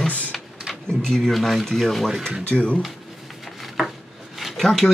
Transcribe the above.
And give you an idea of what it can do. Calculate.